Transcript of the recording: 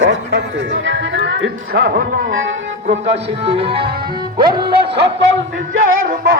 হঠাৎ ইচ্ছা হলো প্রকাশিত করলে সকল নিজের।